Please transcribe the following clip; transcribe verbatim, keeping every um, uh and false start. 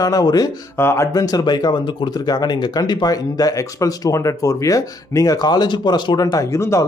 ஒரு அட்வென்ச்சர் பைக்காக வந்து கொடுத்துருக்காங்க. நீங்கள் கண்டிப்பாக இந்த எக்ஸ்பல்ஸ் two hundred four வியை நீங்கள் காலேஜுக்கு போகிற ஸ்டூடெண்ட்டாக இருந்தாலும்.